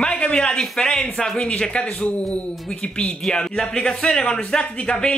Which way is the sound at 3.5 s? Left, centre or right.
Centre.